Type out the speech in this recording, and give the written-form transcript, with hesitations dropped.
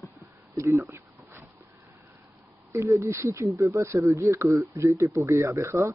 Il dit non, je peux pas. Il lui a dit, si tu ne peux pas, ça veut dire que j'ai été pogé à Becha.